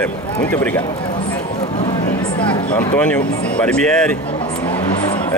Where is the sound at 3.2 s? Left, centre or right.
Left.